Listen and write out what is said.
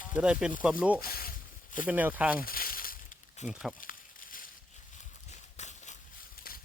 จะได้เป็นความรู้ จะเป็นแนวทาง ครับ